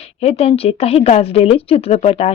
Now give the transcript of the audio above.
हे त्यांचे काही गाजलेले चित्रपट आहेत.